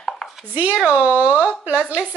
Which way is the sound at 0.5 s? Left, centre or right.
Right.